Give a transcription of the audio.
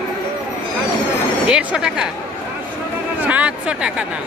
150 টাকা, 700 টাকা দাম।